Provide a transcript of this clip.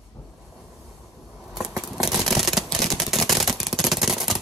(no speech)